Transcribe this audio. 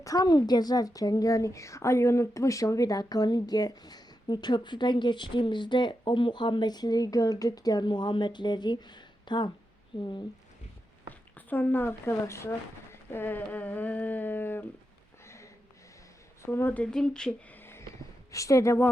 Tam gezerken yani ay unutmuşum bir dakika, hani köprüden geçtiğimizde o Muhammedleri gördük, yani Muhammedleri tam. Sonra arkadaşlar sonra dedim ki işte devam.